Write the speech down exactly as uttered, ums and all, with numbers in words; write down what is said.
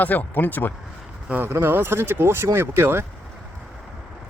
하세요, 본인 집을. 자, 그러면 사진 찍고 시공해 볼게요.